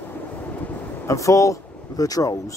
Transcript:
And 4, the trolls.